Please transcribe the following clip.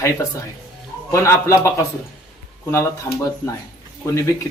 आहे तसं आहे, पण आपला बकासूर कुणाला थांबत नाही. कोणी बी.